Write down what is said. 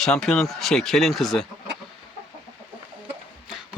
Şampiyonun kelin kızı.